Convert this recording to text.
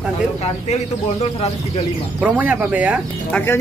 Kantil? Kalau kantil itu bondol 135. Promonya apa, Be ya? Akhirnya.